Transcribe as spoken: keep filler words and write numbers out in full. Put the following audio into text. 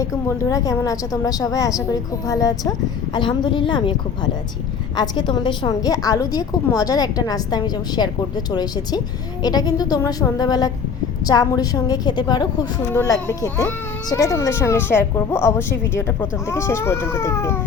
আলাইকুম বন্ধুরা, কেমন আছো তোমরা সবাই? আশা করি খুব ভালো আছো। আলহামদুলিল্লাহ, আমিও খুব ভালো আছি। আজকে তোমাদের সঙ্গে আলু দিয়ে খুব মজার একটা নাস্তা আমি শেয়ার করতে চলে এসেছি। এটা কিন্তু তোমরা সন্ধ্যাবেলা চা মুড়ির সঙ্গে খেতে পারো, খুব সুন্দর লাগবে খেতে। সেটাই তোমাদের সঙ্গে শেয়ার করব। অবশ্যই ভিডিওটা প্রথম থেকে শেষ পর্যন্ত দেখবে।